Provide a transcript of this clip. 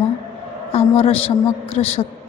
ଆମର ସମଗ୍ର ସତ୍ତା।